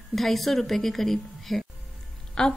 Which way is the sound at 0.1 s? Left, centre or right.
Centre.